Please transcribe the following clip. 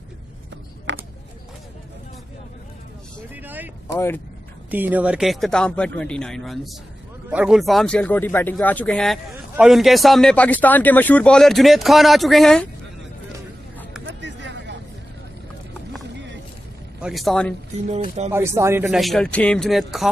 और 3 ओवर के इख्तिताम पर 29 रन और गुलफाम सियालकोटी बैटिंग पे आ चुके हैं और उनके सामने पाकिस्तान के मशहूर बॉलर जुनैद खान आ चुके हैं। Pakistan international team Junaid Khan.